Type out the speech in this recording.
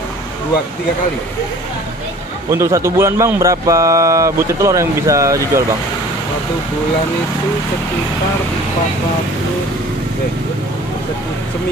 2-3 kali. Untuk satu bulan Bang, berapa butir telur yang bisa dijual Bang? Satu bulan itu sekitar 400,